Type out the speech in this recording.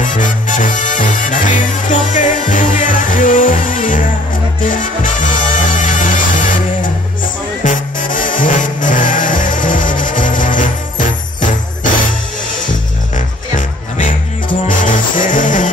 Lamento que tuviera que olvidarte, que sufrieras por ignorarte. Lamento no ser.